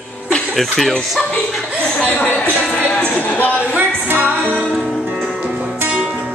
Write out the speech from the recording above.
It feels. I bet it feels good to the waterworks on.